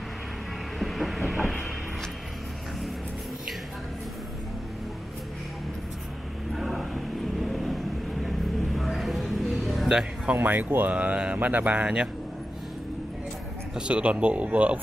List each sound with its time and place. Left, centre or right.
0.7 s train: centre
6.5 s vehicle: centre
9.8 s a sound: centre
10.3 s speech: right
10.9 s speech: right
13.7 s speech: centre